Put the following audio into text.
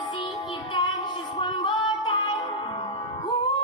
See you dance just one more time. Ooh.